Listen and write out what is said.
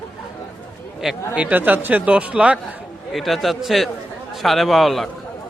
এটা চাচ্ছে 10 লাখ, এটা চাচ্ছে 12.5 লাখ।